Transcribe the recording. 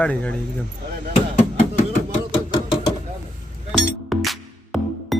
Ready ready એકદમ.